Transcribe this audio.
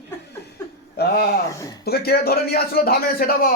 তোকে কে ধরে নিয়ে আসলো ধামে সেটা বল।